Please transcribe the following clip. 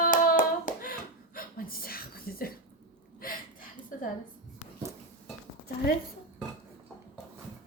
만지작 만지작. 잘했어, 잘했어. 잘했어.